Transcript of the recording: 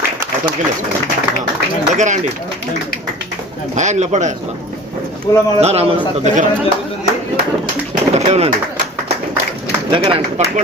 అవతలకి వెళ్ళేసుకోండి. దగ్గర అండి. ఆయన నిలబడా రామన్న దగ్గర అట్లే ఉండండి. దగ్గర అండి, పట్టుకోండి.